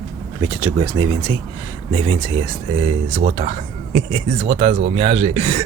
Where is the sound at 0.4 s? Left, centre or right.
Centre.